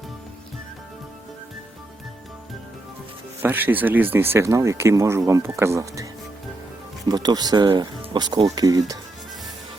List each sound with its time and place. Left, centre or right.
3.4 s speech: centre